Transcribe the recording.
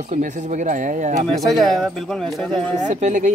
उसको मैसेज वगैरह आया है या मैसेज आया है? बिल्कुल मैसेज आया है। इससे पहले कहीं।